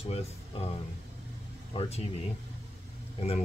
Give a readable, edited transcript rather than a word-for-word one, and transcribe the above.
With RTV, and then.